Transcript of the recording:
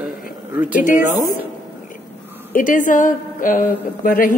Written around? It is a